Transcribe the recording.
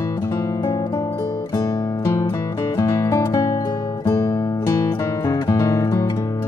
(no speech)